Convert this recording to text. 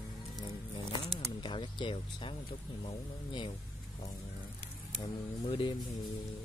Ngày nắng mình cạo dắt chiều, sáng một chút thì mủ nó nhiều, còn ngày mưa đêm thì.